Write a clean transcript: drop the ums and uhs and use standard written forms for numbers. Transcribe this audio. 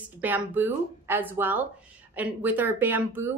Bamboo as well. And with our bamboo,